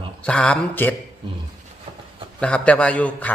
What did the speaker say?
37 นะครับ แต่ว่าอยู่ข้าง